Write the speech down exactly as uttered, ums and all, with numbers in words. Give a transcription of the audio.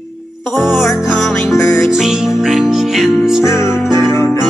Four calling birds, Three French hens, two turtle.